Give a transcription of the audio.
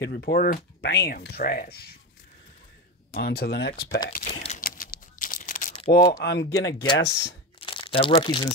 Kid Reporter. Bam! Trash. On to the next pack. Well, I'm going to guess that Rookies and